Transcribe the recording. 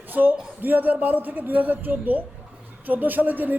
So 2012 থেকে 2014 সালে যে।